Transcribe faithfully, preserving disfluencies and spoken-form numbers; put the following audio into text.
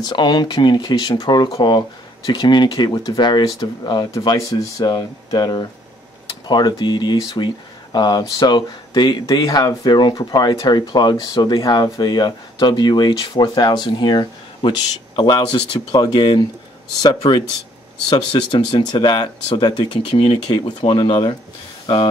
Its own communication protocol to communicate with the various de uh, devices uh, that are part of the E D A suite. Uh, so they, they have their own proprietary plugs. So they have a uh, W H four thousand here, which allows us to plug in separate subsystems into that so that they can communicate with one another. Uh,